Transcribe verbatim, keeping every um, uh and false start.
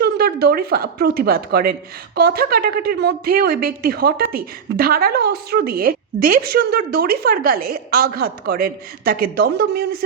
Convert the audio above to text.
সুন্দর দরিফা প্রতিবাদ করেন। কথা কাটাকাটির মধ্যে ওই ব্যক্তি হঠাৎই ধারালো অস্ত্র দিয়ে দেবসুন্দর দরিফার গালে আঘাত করেন। তাকে দমদম মিউনিসিপ্যাল।